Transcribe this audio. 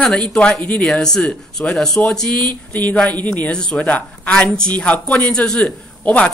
上的一端一定连的是所谓的羧基，另一端一定连的是所谓的氨基。好，关键就是我把。